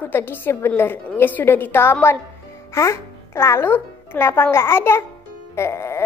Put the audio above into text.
Aku tadi sebenarnya sudah di taman. Hah? Lalu kenapa nggak ada?